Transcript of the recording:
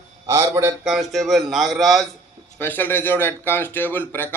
Armed head constable Nagaraj, special reserve head constable Prakash.